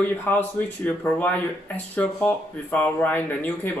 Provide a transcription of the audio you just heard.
Power switch will provide you extra port without running the new cable.